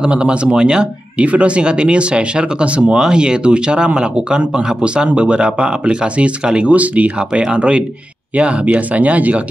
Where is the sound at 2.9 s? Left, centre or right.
Centre.